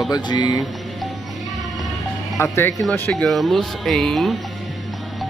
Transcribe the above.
Babaji. Até que nós chegamos em